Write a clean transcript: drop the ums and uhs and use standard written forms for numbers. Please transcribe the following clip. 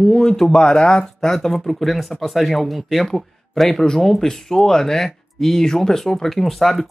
Muito barato, tá? Eu tava procurando essa passagem há algum tempo para ir para João Pessoa, né? E João Pessoa, para quem não sabe,